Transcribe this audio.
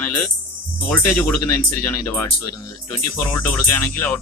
Voltage കൊടുക്കുന്നതനുസരിച്ചാണ് ഇതിന്റെ watts വരുന്നത്. 24 volt കൊടുക്കുകയാണെങ്കിൽ.